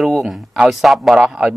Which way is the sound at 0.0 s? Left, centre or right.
Centre.